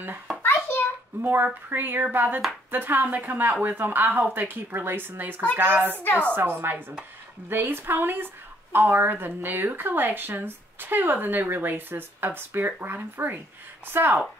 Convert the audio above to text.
Right here. More prettier by the time they come out with them. I hope they keep releasing these because, guys, it's so amazing. These ponies are the new collections, two of the new releases of Spirit Riding Free. So,